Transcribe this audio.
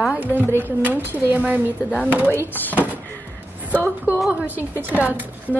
E lembrei que eu não tirei a marmita da noite. Socorro, eu tinha que ter tirado.